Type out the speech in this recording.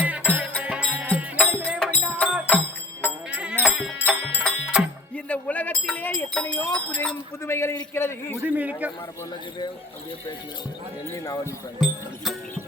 கேளுங்களே மன்னா. இந்த உலகத்திலே எத்தனையோ புதுமைகள் இருக்கிறது. புதுமை இருக்க. அப்படியே பேசுங்க. எண்ணி நான்.